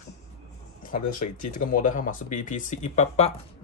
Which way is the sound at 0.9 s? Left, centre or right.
Left.